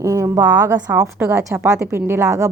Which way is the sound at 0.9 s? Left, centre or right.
Right.